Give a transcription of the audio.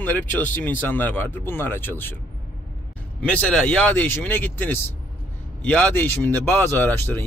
Bunlar hep çalıştığım insanlar vardır. Bunlarla çalışırım. Mesela yağ değişimine gittiniz. Yağ değişiminde bazı araçların